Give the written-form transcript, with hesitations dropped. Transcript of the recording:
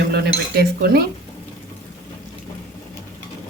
ఫ్లేమ్లోనే పెట్టేసుకొని.